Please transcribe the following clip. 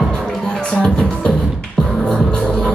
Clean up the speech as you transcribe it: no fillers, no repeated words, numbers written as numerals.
We got time.